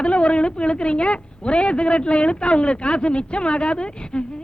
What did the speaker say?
அதுல ஒரு இழுப்பு இழுக்கிறீங்க. ஒரே சிகரெட்ல இழுத்தா உங்களுக்கு காசு மிச்சம் ஆகாது.